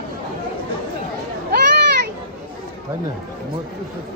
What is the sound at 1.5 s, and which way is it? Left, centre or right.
Children playing, right.